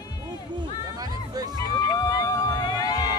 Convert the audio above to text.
Jamani, fresh.